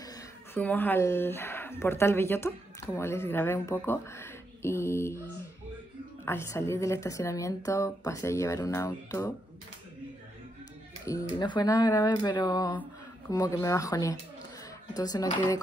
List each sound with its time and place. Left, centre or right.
0.0 s speech: centre
6.2 s a woman's voice: centre
11.1 s a woman's voice: centre